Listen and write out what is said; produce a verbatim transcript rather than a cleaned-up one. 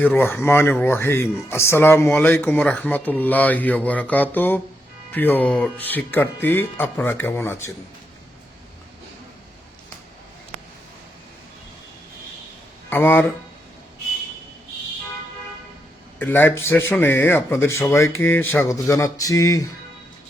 রহমান রহিম। আসসালামু আলাইকুম রহমতুল্লাহ বরকাত। প্রিয় শিক্ষার্থী, আপনারা কেমন আছেন? আমার লাইভ সেশনে আপনাদের সবাইকে স্বাগত জানাচ্ছি।